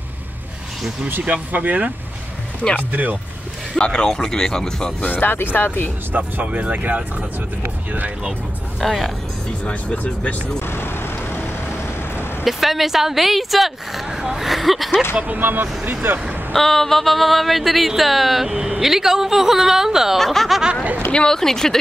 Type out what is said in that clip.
Je hebt de muziek af, Fabienne? Ja. Drill. Vaker een ongelukje meegemaakt met van. Staat hij, staat hij. Stapt Fabienne lekker uit, gaat zo met de koffietje erheen lopen. Oh ja. Die is het beste doen. De fam is aanwezig! Papa en mama verdrietig. Oh, papa en mama verdrietig. Jullie komen volgende maand al. Jullie mogen niet verdrietig.